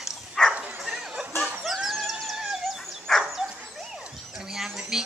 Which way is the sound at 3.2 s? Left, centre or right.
Centre.